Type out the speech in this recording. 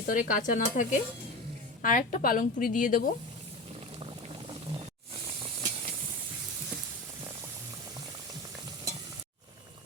ভেতরে কাঁচা না থাকে। আর একটা পালং পুরি দিয়ে দেবো।